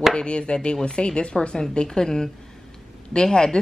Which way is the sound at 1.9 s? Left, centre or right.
Left.